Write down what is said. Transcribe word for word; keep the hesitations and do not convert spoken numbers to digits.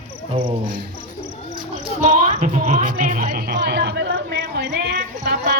โอ้ หมอหมอแม่ข่อยที่ก่อนเราไปเบิ่งแม่ข่อยแน่ป้าป้า.